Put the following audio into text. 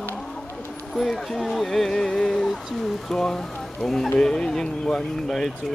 过去的酒泉，讲欲永远来做。